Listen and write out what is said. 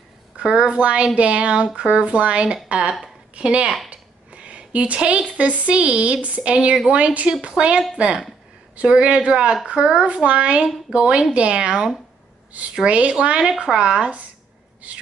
Curved line down, curved line up, connect. You take the seeds and you're going to plant them. So we're going to draw a curved line going down, straight line across,